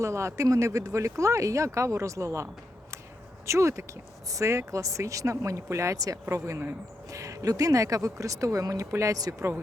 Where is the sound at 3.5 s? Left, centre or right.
Right.